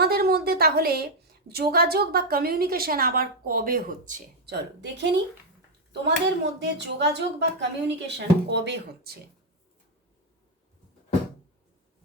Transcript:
তোমাদের মধ্যে তাহলে যোগাযোগ বা কমিউনিকেশন আবার কবে হচ্ছে? চলো দেখে নিই তোমাদের মধ্যে যোগাযোগ বা কমিউনিকেশন কবে হচ্ছে।